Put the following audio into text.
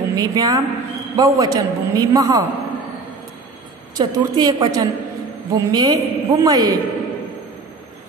ભૂમિભ્યામ, બહુવચન ભૂમિમઃ. ચતુર્થી એકવચન ભૂમ્યે ભૂમયે.